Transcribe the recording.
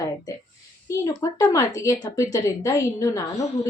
ಇದ್ದೆ. ನೀನು ಕೊಟ್ಟ ಮಾತಿಗೆ ತಪ್ಪಿದ್ದರಿಂದ ಇನ್ನು ನಾನು.